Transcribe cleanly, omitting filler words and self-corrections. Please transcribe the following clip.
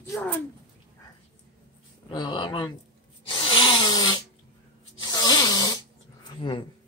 No, I don't.